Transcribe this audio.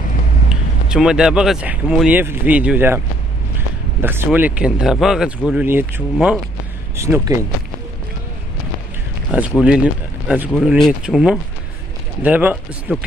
نتوما دابا غتحكموا ليا في الفيديو دابا، داكشي هو اللي كاين. دابا غتقولوا لي نتوما شنو كاين، غتقولوا لي نتوما دابا شنو.